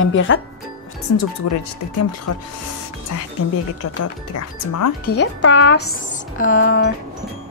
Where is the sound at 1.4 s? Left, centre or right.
Left.